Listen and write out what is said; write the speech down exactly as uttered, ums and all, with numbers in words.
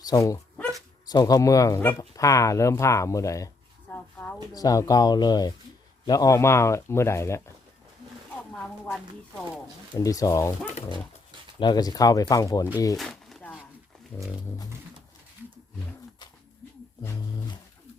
ส่งส่งเข้าเมืองแล้วผ้าเริ่มผ้าเมื่อไหร่ เศร้าเก้าเลย สาวเก่าเลย แล้วออกมาเมื่อไหร่แล้ว ออกมาเมื่อวันที่สอง วันที่สองเออแล้วก็จะเข้าไปฟังผลอีก จ้า เออ